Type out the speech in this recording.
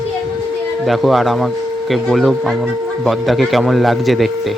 দেখো আর আমাকে বলো আমার বদ্দাকে কেমন লাগছে দেখতে।